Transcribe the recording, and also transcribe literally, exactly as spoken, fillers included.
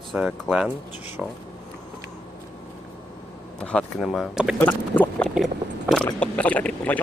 Це клен чи що? Гадки немає.